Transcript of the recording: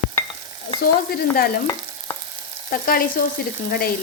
Sous இருந்தாலும் தக்காளி sous இருக்கும் கடையில்.